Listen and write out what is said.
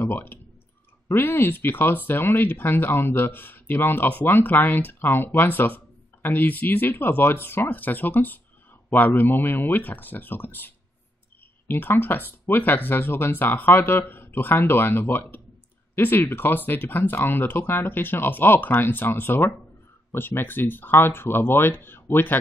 Avoid. The reason is because they only depend on the demand of one client on one server, and it's easy to avoid strong access tokens while removing weak access tokens. In contrast, weak access tokens are harder to handle and avoid. This is because they depend on the token allocation of all clients on the server, which makes it hard to avoid weak